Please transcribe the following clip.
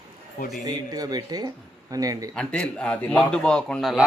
స్ట్రైట్గా పెట్టి అనేయండి. అంటే అది మొద్దు పోకుండా.